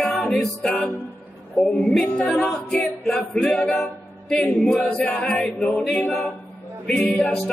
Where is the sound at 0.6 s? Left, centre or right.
Centre.